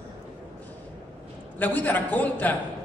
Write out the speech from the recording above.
La guida racconta